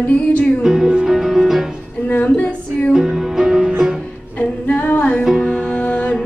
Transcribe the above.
Need you, and I miss you, and now I want.